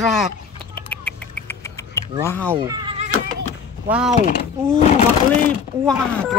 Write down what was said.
Truck. Wow. Wow. Ooh, baklip. Wow.